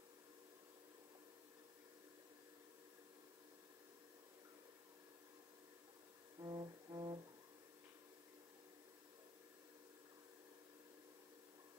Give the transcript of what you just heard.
(no speech)